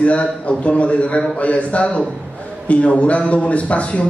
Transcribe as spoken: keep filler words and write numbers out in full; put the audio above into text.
Autónoma de Guerrero haya estado inaugurando un espacio.